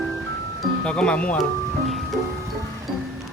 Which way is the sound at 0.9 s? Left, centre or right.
Centre.